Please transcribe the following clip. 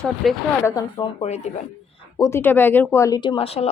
রেখে order confirm করে দিবেন। প্রতিটা ব্যাগের কোয়ালিটি মাশাআল্লাহ।